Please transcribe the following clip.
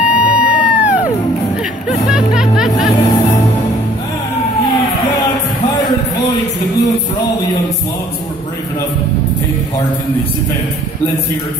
And we've got Pirate Voyage balloons for all the young swabs who are brave enough to take part in this event. Let's hear it.